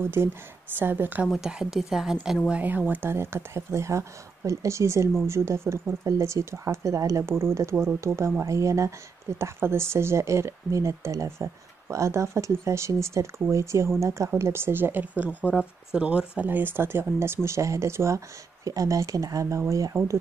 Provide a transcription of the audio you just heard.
سابقة، متحدثة عن أنواعها وطريقة حفظها والأجهزة الموجودة في الغرفة التي تحافظ على برودة ورطوبة معينة لتحفظ السجائر من التلف. وأضافت الفاشينيستا الكويتية: هناك علب سجائر في الغرفة لا يستطيع الناس مشاهدتها في أماكن عامة، ويعود.